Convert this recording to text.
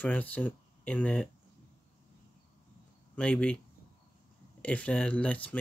Friends in it. Maybe. If they let me.